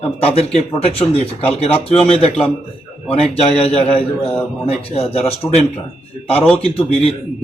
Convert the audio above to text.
তাদেরকে প্রোটেকশন দিয়েছে। কালকে রাত্রেও আমি দেখলাম অনেক জায়গায় জায়গায় অনেক যারা স্টুডেন্টরা তারাও কিন্তু বিড়ি।